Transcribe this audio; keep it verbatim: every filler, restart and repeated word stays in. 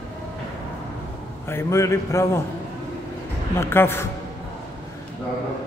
A imaju li pravo na kafu? Da, da.